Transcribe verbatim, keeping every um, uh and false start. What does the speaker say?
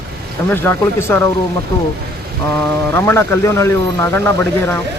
Ramesh Jarkiholi sir ಅವರು ಮತ್ತು ಆ, ರಮಣ ಕಲ್ದೇವನಹಳ್ಳಿ ಅವರು, ನಾಗಣ್ಣ ಬಡಿಗೇರ.